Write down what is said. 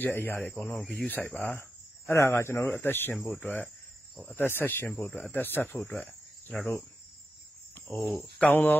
တဲ့အရာတွေအကုန်လုံးဂရုစိုက်ပါ။အဲ့ဒါကကျွန်တော်တို့အသက်ရှင်ဖို့အတွက် ဟိုအသက်ဆက်ရှင်ဖို့အတွက် အသက်ဆက်ဖို့အတွက် ကျွန်တော်တို့ဟိုကောင်းသော